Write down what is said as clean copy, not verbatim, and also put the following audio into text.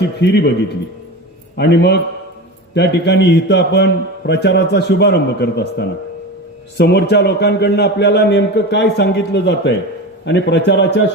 फेरी बघितली आणि मग त्या ठिकाणी इथं आपण प्रचाराचा शुभारंभ करत असताना समोरच्या लोकांकडनं आपल्याला नेमकं काय सांगितलं जात आहे आणि प्रचाराच्या.